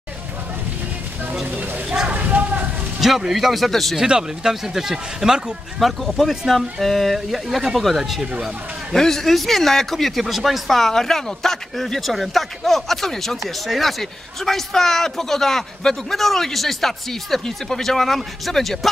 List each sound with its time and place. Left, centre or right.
1.5 s a sound: right
3.0 s speech: centre
3.9 s a man's voice: centre
8.9 s a man's voice: centre